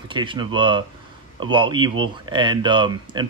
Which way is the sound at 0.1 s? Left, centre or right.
Centre.